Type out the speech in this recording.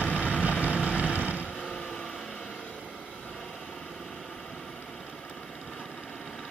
(no speech)